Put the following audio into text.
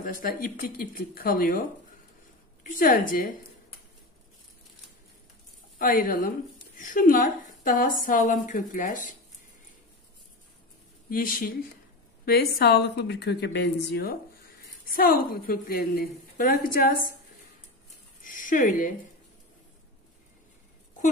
Arkadaşlar iplik iplik kalıyor. Güzelce ayıralım. Şunlar daha sağlam kökler. Yeşil ve sağlıklı bir köke benziyor. Sağlıklı köklerini bırakacağız. Şöyle.